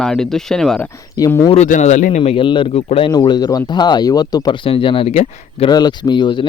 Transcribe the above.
ನಾಡಿದ್ದು ಶನಿವಾರ. ಈ 3 ದಿನದಲ್ಲಿ ನಿಮಗೆಲ್ಲರಿಗೂ ಕೂಡ ಇನ್ನು ಉಳಿದಿರುವಂತಹ 50% ಜನರಿಗೆ ಗೃಹಲಕ್ಷ್ಮಿ ಯೋಜನೆ.